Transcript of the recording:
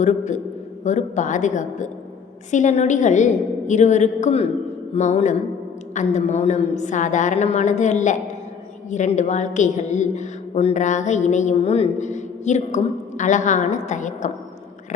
பொறுப்பு, ஒரு பாதுகாப்பு. சில நொடிகள் இருவருக்கும் மௌனம். அந்த மௌனம் சாதாரணமானது அல்ல. இரண்டு வாழ்க்கைகள் ஒன்றாக இணையும் முன் இருக்கும் அழகான தயக்கம்.